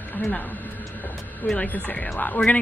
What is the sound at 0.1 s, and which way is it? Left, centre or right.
Speech, left.